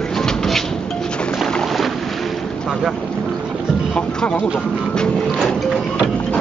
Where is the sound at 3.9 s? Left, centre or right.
Left.